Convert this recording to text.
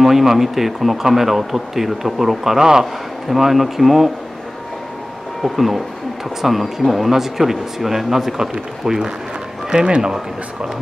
今見てこのカメラを撮っているところから手前の木も奥のたくさんの木も同じ距離ですよね。なぜかというと、こういう平面なわけですから。